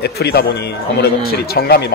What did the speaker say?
애플이다 보니 아무래도 확실히 정감이.